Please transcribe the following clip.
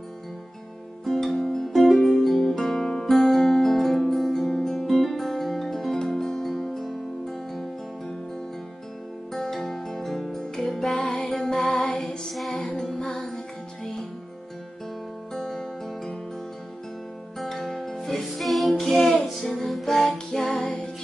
Goodbye to my Santa Monica dream. 15 kids in the backyard.